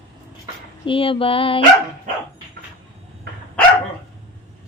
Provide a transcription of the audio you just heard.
See ya, bye.